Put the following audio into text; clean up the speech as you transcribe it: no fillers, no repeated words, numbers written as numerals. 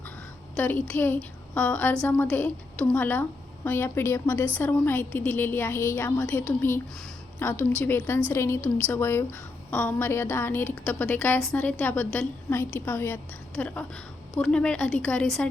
तर इथे अर्जामध्ये तुम्हाला या PDFमध्ये सर्व माहिती दिलेली आहे. यामध्ये तुम्ही तुमची वेतन श्रेणी, तुमचं वय मर्यादा आणि रिक्त पदे काय असणार आहे त्याबद्दल माहिती पाहूयात. तर पूर्णवेळ अधिकारीसाठी.